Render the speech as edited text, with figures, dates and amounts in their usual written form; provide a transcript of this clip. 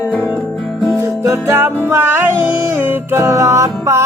จะจำไว้ตลอดไป